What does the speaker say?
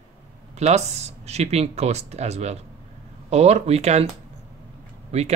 plus shipping cost as well. Or we can